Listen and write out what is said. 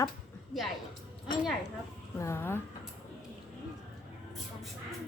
ใหญ่ไม่ใหญ่ครับ เหรอ?